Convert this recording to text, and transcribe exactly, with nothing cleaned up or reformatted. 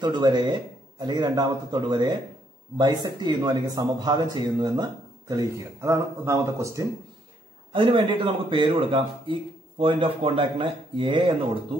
തൊടുവരയെ അല്ലെങ്കിൽ രണ്ടാമത്തെ തൊടുവരയെ ബൈസെക്ട് ചെയ്യുന്നു അല്ലെങ്കിൽ സമഭാഗം ചെയ്യുന്നു എന്ന് തെളിയിക്കുക. അതാണ് ഒന്നാമത്തെ ക്വസ്റ്റ്യൻ. അതിന് വേണ്ടിയിട്ട് നമുക്ക് പേര് കൊടുക്കാം. ഈ പോയിന്റ് ഓഫ് കോണ്ടാക്ടിന് എ എന്ന് കൊടുത്തു.